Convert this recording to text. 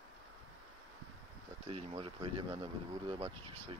Za tydzień może pojedziemy na Nowy Dwór zobaczyć, czy coś.